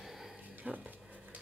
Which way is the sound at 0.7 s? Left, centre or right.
Centre.